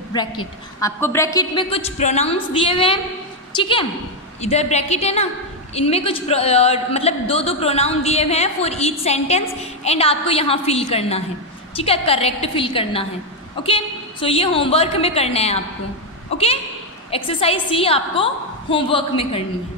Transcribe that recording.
Bracket. आपको bracket में कुछ प्रोनाउंस दिए हुए हैं, ठीक है, इधर ब्रैकेट है ना, इनमें कुछ मतलब दो दो प्रोनाउन दिए हुए हैं for each sentence and आपको यहाँ फिल करना है, ठीक है, करेक्ट फिल करना है। ओके, सो ये होमवर्क में करना है आपको। ओके, एक्सरसाइज सी आपको होमवर्क में करनी है।